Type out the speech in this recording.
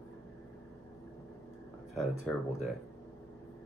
I've had a terrible day.